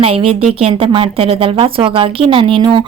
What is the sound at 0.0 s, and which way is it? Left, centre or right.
Speech, right.